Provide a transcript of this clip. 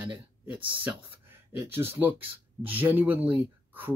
Itself. It just looks genuinely